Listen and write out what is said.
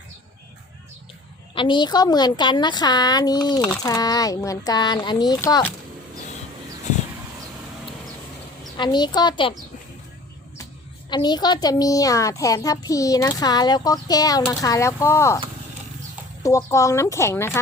อันนี้ก็เหมือนกันนะคะ นี่ใช่เหมือนกัน อันนี้ก็จะมีแถมทัพพีนะคะ แล้วก็แก้วนะคะ แล้วก็ ตัวกรองน้ำแข็งนะคะ